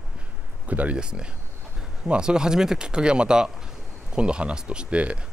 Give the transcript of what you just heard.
下りですね。まあそれを始めたきっかけはまた今度話すとして。